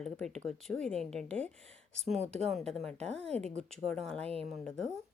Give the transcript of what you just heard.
పెట్టుకోవచ్చు. ఇదేంటంటే స్మూత్గా ఉంటుందన్నమాట. ఇది గుచ్చుకోవడం అలా ఏముండదు.